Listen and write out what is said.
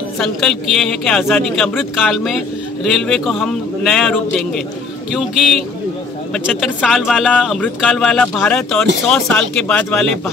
संकल्प किए हैं कि आज़ादी के अमृत काल में रेलवे को हम नया रूप देंगे, क्योंकि 75 साल वाला अमृतकाल वाला भारत और 100 साल के बाद वाले।